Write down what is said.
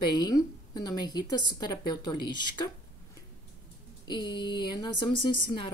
Bem, meu nome é Rita, sou terapeuta holística e nós vamos ensinar.